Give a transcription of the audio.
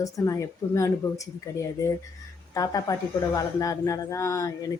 நான் எப்போவுமே அனுபவித்தது கிடையாது. தாத்தா பாட்டி கூட வளர்ந்தேன். அதனால தான் எனக்கு.